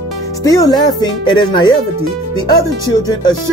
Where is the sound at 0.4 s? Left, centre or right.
Centre.